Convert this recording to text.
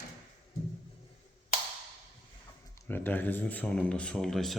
Və dəhlizin sonunda solda isə.